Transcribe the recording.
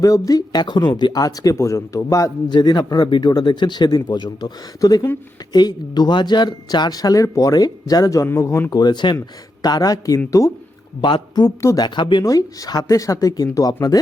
অবধি? এখনও অবধি, আজকে পর্যন্ত বা যেদিন আপনারা ভিডিওটা দেখছেন সেদিন পর্যন্ত। তো দেখুন, এই 2004 সালের পরে যারা জন্মগ্রহণ করেছেন তারা কিন্তু বার্থ প্রুফ তো দেখাবেনই, সাথে সাথে কিন্তু আপনাদের।